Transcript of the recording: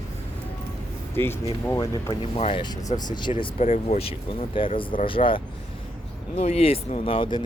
Ти їхньої мови не розумієш, це все через переводчик, воно тебе роздражає. Ну, є, ну, на один.